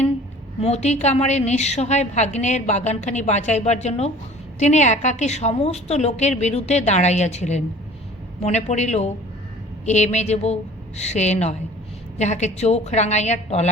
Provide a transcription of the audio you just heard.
মতি কামারের নিঃসহায় ভাগ্নের বাগানখানি বাঁচাইবার জন্য তিনি একাকী সমস্ত লোকের বিরুদ্ধে দাঁড়াইয়াছিলেন। মনে পড়িল, এ মেজ বউ সে নয় যাহাকে চোখ রাঙাইয়া টলা।